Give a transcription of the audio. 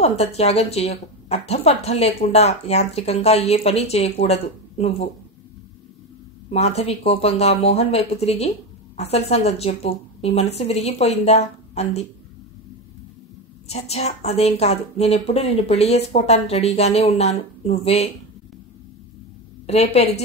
అంత త్యాగం చేయకు. అర్థం పర్థం లేకుండా యాంత్రికంగా ఏ పని చేయకూడదు నువ్వు. మాధవి కోపంగా మోహన్ వైపు తిరిగి, అసలు సంగతి చెప్పు, నీ మనసు విరిగిపోయిందా అంది. చచ్చా, అదేం కాదు, నేనెప్పుడూ నిన్ను పెళ్లి చేసుకోవటానికి రెడీగానే ఉన్నాను. నువ్వే రేపే.